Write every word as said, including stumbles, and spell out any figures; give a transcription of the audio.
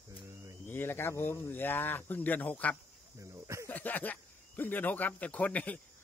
นี่แหละครับผมอย่าเพิ่งเดือนหกครับ เพิ่งเดือนหกครับ แต่คนนี่